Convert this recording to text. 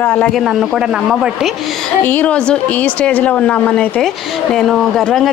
అలాగే నన్ను కూడా నమ్మబట్టి ఈరోజు ఈ స్టేజ్లో ఉన్నామని అయితే నేను గర్వంగా.